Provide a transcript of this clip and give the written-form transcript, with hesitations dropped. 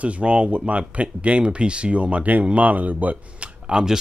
Is wrong with my gaming PC or my gaming monitor, but I'm just